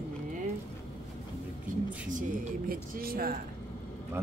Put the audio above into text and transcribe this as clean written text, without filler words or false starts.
네. 이제 김치. 김치, 배추.